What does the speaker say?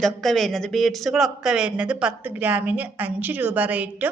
ഇതൊക്കെ വരുന്നത്. ബീഡ്സുകളൊക്കെ വരുന്നത് 10 ഗ്രാമിന് 5 രൂപ റേറ്റും.